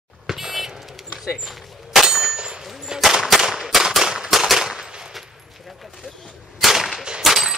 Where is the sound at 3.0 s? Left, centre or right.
Centre.